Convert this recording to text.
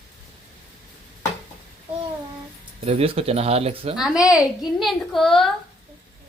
రేపు తీసుకొచ్చాను హార్లిక్స్. ఆమె గిన్నె ఎందుకు?